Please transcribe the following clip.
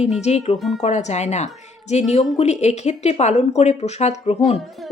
নিজেই গ্রহণ করা যায় না। যে নিয়মগুলি এক্ষেত্রে পালন করে প্রসাদ গ্রহণ।